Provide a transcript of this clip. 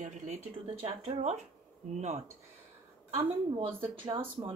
They are related to the chapter or not. Aman was the class monitor.